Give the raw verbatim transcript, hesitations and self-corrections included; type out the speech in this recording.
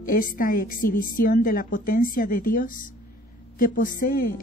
Esta exhibición de la potencia de Dios, que posee.